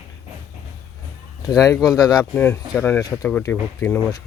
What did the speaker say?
তো যাই গোল দাদা, আপনার চরণে শতকোটি ভক্তি নমস্কার।